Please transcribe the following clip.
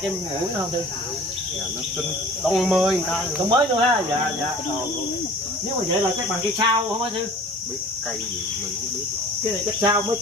Em mũi nó không sư? Dạ, nó tính đông mới người ta. Đông mới luôn ha. Dạ dạ. Nếu mà vậy là chắc bằng cây sao không hả sư? Biết cây gì mình không biết. Cái này chắc sao mới.